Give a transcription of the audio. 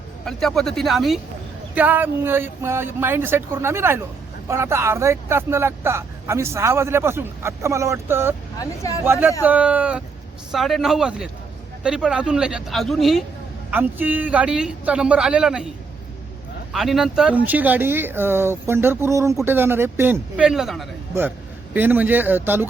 आणि त्या पद्धतीने आम्ही त्या माइंड सेट करून आम्ही राहिलो. पण आता अर्धा एक तास न लागता आम्ही 6 वाजल्यापासून आत्ता मला वाटतं वाजल्यात 9:30 वाजलेत, तरी पण अजूनही आमची गाडीचा नंबर आलेला नाही. आणि नंतर तुमची गाडी पंढरपूरवरून कुठे जाणार आहे? पेन? पेणला जाणार आहे. बर, पेन म्हणजे तालुका.